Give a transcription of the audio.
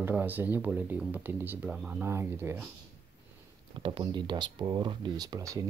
Rahasianya boleh diumpetin di sebelah mana gitu ya, ataupun di dashboard di sebelah sini.